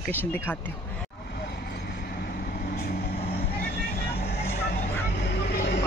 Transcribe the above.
Location दिखाती हूँ।